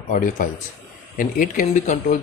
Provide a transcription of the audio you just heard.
audio files, and it can be controlled.